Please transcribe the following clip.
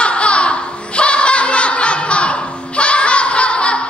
Ha ha ha ha ha ha ha.